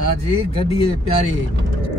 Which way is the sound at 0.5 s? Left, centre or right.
Left.